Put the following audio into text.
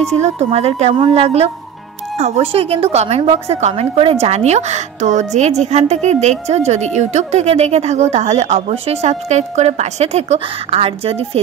ছিল। তোমাদের কেমন লাগলো অবশ্যই কিন্তু কমেন্ট বক্সে কমেন্ট করে জানিও। তো যে যেখান থেকেই দেখছো, যদি ইউটিউব থেকে দেখে থাকো তাহলে অবশ্যই সাবস্ক্রাইব করে পাশে থেকো, আর যদি